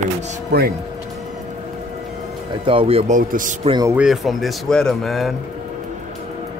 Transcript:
It was spring. I thought we were about to spring away from this weather, man.